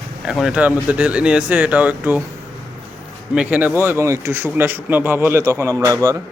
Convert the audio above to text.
এখন এটার মধ্যে ঢেলে নিয়েছি, এটাও একটু মেখে নেব এবং একটু শুকনা শুকনা ভাব হলে তখন আমরা আবার।